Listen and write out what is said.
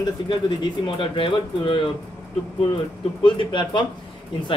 The signal to the DC motor driver to pull the platform inside.